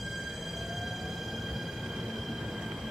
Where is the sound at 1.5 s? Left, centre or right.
Centre.